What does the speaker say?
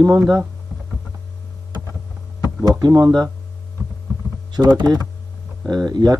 مانده، باقی مانده، چرا که یک.